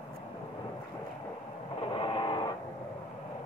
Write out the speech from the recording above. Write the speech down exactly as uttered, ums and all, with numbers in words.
(no speech)